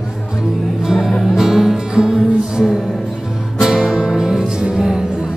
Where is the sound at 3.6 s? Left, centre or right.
Centre.